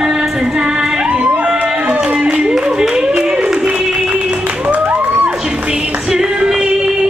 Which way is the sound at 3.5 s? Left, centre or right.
Right.